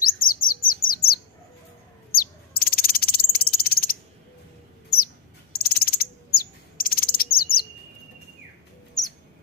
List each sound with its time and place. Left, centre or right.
0.0 s bird: left
2.1 s cricket: left
4.9 s bird: left
6.8 s chirp: left